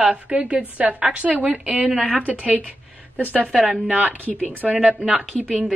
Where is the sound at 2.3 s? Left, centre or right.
Right.